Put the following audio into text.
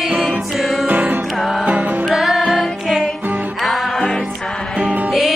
To complicate our time.